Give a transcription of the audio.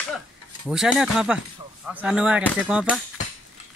हुस्यान्यो थपा। अनुहार चाहिँ कपा।